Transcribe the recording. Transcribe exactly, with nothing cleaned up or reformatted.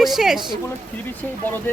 শেষ। এগুলো থ্রি পিসে বড়দের।